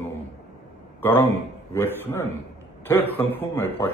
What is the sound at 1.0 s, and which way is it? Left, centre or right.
A man's voice, centre.